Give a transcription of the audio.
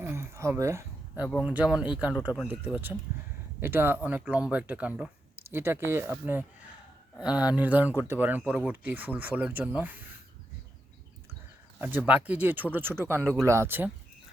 হবে। এবং যেমন এই কাণ্ডটা আপনি দেখতে পাচ্ছেন, এটা অনেক লম্বা একটা কাণ্ড। এটাকে আপনি নির্ধারণ করতে পারেন পরবর্তী ফুল ফলের জন্য। আর যে বাকি যে ছোট ছোট কাণ্ডগুলো আছে,